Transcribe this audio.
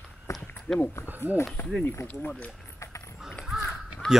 でも、もうすでにここまで。いや。